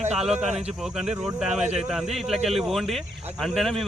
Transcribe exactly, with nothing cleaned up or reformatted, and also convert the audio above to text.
కాలువ కాడ నుంచి పోకండి, రోడ్ డ్యామేజ్ అవుతుంది, ఇట్లకెళ్ళి పోండి అంటేనే మేము.